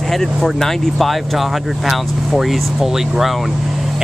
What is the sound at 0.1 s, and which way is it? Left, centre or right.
Speech, centre.